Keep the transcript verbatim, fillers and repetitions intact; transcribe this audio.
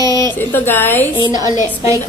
So ito guys. Ayun na ulit. Bye.